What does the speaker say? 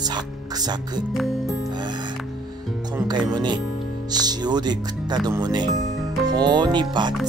サックサク。今回もね、塩で食ったともね、ほうにバッ。